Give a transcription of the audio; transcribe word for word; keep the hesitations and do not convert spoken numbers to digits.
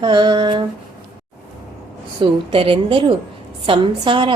ಸೂತರೆಂದರು, ಸಂಸಾರ.